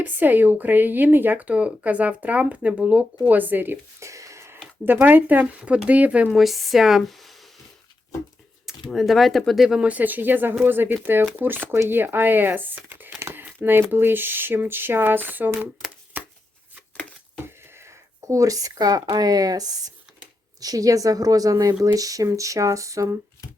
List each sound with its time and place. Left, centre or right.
0.0 s speech: right
4.0 s a sound: right
4.9 s speech: right
6.3 s speech: centre
8.6 s speech: centre
9.6 s speech: centre
9.9 s speech: right
13.3 s crumpling: right
13.9 s speech: right
16.1 s chopping: right
17.4 s a woman's voice: right